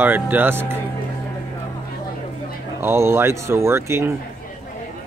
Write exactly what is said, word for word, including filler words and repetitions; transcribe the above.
Are at dusk. All the lights are working.